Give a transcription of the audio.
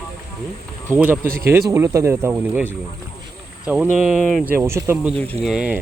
응? 붕어 잡듯이 계속 올렸다 내렸다 하고 있는 거예요 지금. 자, 오늘 이제 오셨던 분들 중에.